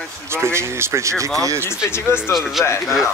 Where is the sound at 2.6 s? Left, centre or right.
Left.